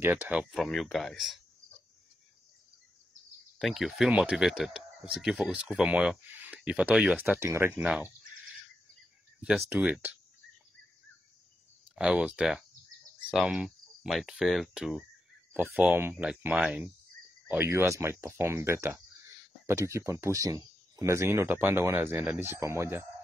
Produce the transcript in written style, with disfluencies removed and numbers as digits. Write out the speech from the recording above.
Get help from you guys. Thank you. Feel motivated. Usikufe moyo. If at all you are starting right now, just do it. I was there. Some might fail to perform like mine, or yours might perform better, but you keep on pushing. Kuna zingine utapanda uone haziendanishi pamoja.